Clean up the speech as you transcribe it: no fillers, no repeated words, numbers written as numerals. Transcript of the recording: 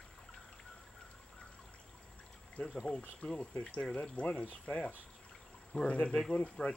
There's a whole school of fish there. That one is fast. Where See that big one right